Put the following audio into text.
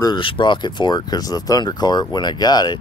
Ordered a sprocket for it because the Thundercart, when I got it,